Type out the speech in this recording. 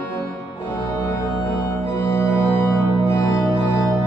(no speech)